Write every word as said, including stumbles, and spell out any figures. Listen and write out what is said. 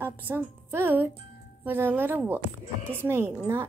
Up some food for the little wolf. This may not.